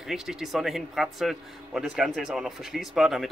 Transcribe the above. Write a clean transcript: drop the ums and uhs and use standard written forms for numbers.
Richtig die Sonne hinpratzelt und das Ganze ist auch noch verschließbar, damit